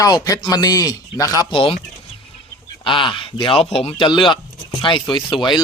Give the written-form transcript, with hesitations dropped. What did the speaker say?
จ้าเพชรมณีนะครับผม เดี๋ยวผมจะเลือกให้สวยๆ